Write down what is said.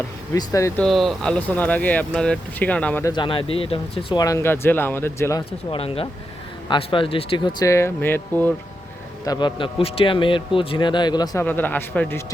বিস্তারিত আলোচনার আগে আপনাদের একটু ঠিকানাটা আমাদের জানাই দিই। এটা হচ্ছে চুয়াডাঙ্গা জেলা, আমাদের জেলা হচ্ছে চুয়াডাঙ্গা। আশপাশ ডিস্ট্রিক্ট হচ্ছে মেহেরপুর, তারপর আপনার কুষ্টিয়া, মেহেরপুর, ঝিনাইদহ, এগুলো হচ্ছে আপনাদের আশপাশ ডিস্ট্রিক্ট।